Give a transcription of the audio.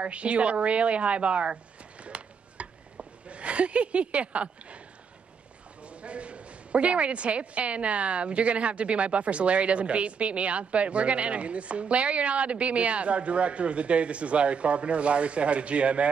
She set a really high bar. Yeah. We're getting ready to tape, and you're going to have to be my buffer so Larry doesn't beat me up. But we're going to enter. Larry, you're not allowed to beat me up. This is our director of the day. This is Larry Carpenter. Larry, say hi to GMA.